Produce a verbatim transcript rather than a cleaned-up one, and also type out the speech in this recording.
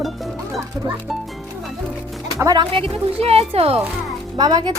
আবার রং পেয়ে কি তুমি খুশি হয়েছো? বাবাকে।